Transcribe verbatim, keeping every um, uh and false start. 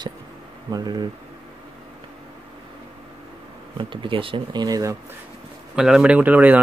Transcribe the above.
Multiplication എങ്ങനെ എഴുതാം? Malayalam medium കുട്ടികൾ ഇവിടെ എഴുതാം.